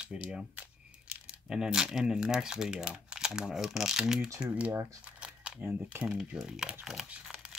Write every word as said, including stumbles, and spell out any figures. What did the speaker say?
Video. And then in the next video, I'm gonna open up the Mewtwo E X and the Kingdra E X box.